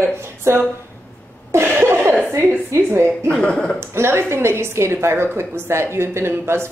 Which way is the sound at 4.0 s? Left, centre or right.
Right.